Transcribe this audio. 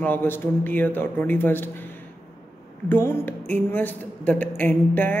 August 20th or 21st. Don't invest that entire.